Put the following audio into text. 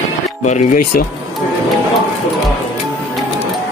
Baril guys, oh.